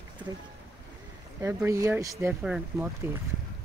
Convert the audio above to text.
Every year is different motif.